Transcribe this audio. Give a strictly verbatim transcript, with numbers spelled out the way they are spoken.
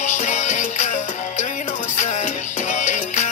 Girl, you know what's up.